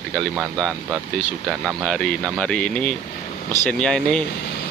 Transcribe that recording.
Di Kalimantan, berarti sudah 6 hari. 6 hari ini mesinnya ini.